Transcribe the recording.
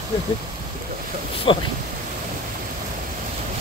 Fuck.